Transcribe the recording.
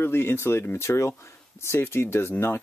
Insulated material. Safety does not